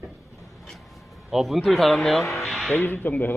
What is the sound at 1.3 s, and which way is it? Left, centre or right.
Speech, centre.